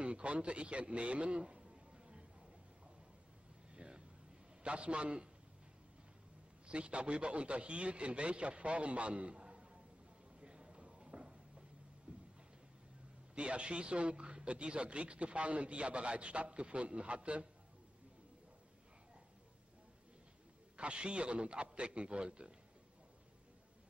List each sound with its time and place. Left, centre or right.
0.0 s a man's voice: right
3.7 s vehicle: right
4.6 s a man's voice: right
6.7 s a man's voice: right
10.4 s a sound: right
13.3 s a man's voice: right
20.7 s a man's voice: right